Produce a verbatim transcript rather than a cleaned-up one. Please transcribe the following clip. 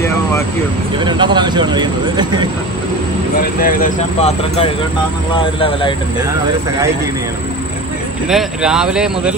ബാക്കിയുണ്ട്. ഇവ രണ്ടാം പ്രാവശ്യമാണ് കഴിയുന്നത്. ഇവരുടെ ഏകദേശം പാത്രം കഴുകണ്ടെന്നുള്ള ഒരു ലെവലായിട്ടുണ്ട്. അവരെ സഹായിക്കുകയാണ്. ഇന്ന് രാവിലെ മുതൽ.